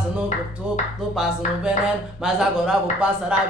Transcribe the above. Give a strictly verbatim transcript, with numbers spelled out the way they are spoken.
No, tô, tô passando veneno, mas agora vou passar a.